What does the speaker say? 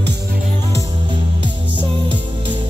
(no speech)